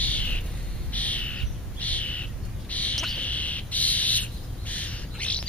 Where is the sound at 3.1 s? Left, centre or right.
Left.